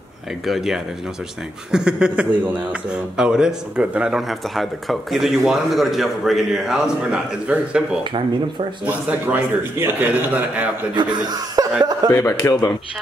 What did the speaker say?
All right, good, yeah, there's no such thing. It's legal now, so. Oh, it is? Well, good, then I don't have to hide the coke. Either you want him to go to jail for breaking into your house or not. It's very simple. Can I meet him first? This is not Grindr. Yeah. Okay, this is not an app that you can... Right? Babe, I killed him.